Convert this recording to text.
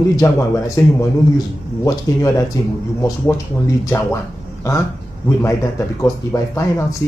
Only Jawan. When I send you money, no use watch any other thing. You must watch only Jawan, huh? With my data, because if I find out say